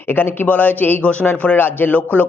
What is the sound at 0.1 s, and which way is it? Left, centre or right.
Speech, left.